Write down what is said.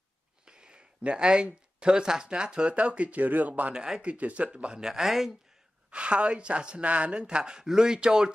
អ្នកឯងធ្វើសាសនាធ្វើទៅ គឺជារឿងរបស់អ្នកឯង គឺជាសិទ្ធិរបស់អ្នកឯង ហើយសាសនានឹងថាលុយចូល។